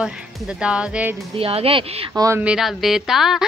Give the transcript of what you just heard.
और दादा आ गए, दीदी आ गए और मेरा बेटा।